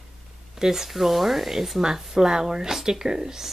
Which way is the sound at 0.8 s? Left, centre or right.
Centre.